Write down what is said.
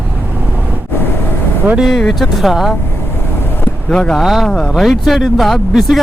ನೋಡಿ ವಿಚಿತ್ರ, ಇವಾಗ ರೈಟ್ ಸೈಡಿಂದ ಬಿಸಿಗೆ.